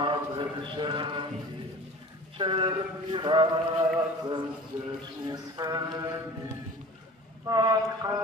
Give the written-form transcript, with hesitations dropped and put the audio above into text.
Ziemi, cierpi razem z dziećmi swymi. Matka.